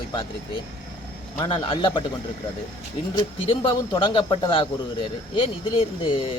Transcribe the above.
போய் பார்த்திருக்கிறேன். மணல் அள்ளப்பட்டு கொண்டிருக்கிறது. இன்று திரும்பவும் தொடங்கப்பட்டதாக கூறுகிறார். ஏன் இதிலிருந்து?